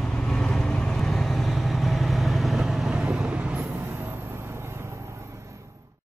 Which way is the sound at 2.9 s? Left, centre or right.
Centre.